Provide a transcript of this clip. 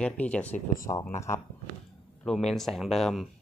HP 70.2 นะครับ ลูเมนแสงเดิม